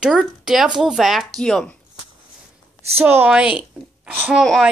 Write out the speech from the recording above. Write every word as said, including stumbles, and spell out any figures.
Dirt Devil vacuum. So I, how I.